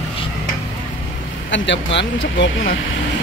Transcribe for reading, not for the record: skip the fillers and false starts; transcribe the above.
Anh chụp mà anh cũng sắp ruột nữa nè.